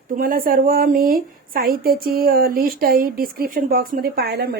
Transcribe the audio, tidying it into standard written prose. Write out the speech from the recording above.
तुम्हाला सर्व मी साहित्याची लिस्ट आहे डिस्क्रिप्शन बॉक्समध्ये पाहायला मिळेल.